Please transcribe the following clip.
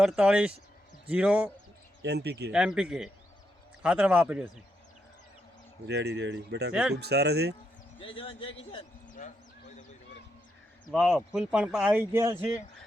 48 0 NPK. MPK ખાતર વાપર્યું છે. રેડી રેડી, બટાકા ખૂબ સારા છે. વાહ, ફૂલ પણ આવી ગયા છે.